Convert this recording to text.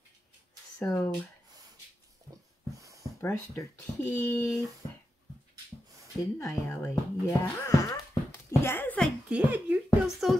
So, brushed her teeth. Didn't I, Ellie? Yeah. Yes, I did. You feel so